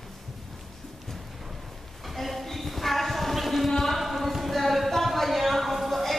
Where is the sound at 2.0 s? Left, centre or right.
Centre.